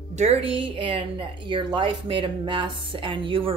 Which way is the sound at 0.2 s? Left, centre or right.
Right.